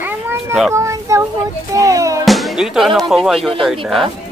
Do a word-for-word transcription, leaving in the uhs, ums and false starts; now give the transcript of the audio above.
I wanna go in the hotel. Dito ano ko, you're tired na?